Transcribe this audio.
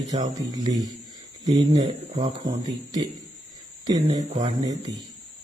6သည်4 4နဲ့ခွာခွန်သည်1 1နဲ့ခွာ2သည်။